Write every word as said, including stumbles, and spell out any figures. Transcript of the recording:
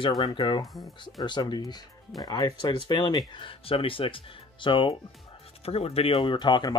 Are Remco, or seventy, my eyesight is failing me, seventy-six. So, I forget what video we were talking about.